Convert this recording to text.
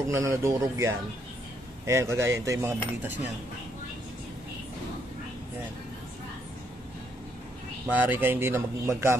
Na nadurog yan. Ayan, kagaya ito yung mga bulitas niya. Ayan. Maaari kayo hindi na magkamali.